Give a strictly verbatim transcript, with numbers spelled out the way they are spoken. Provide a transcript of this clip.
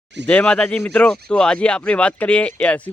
જય માતાજી મિત્રો, તો આજે આપણે વાત કરીએ.